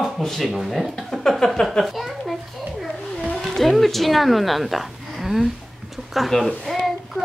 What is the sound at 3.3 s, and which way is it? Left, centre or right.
Speech, centre.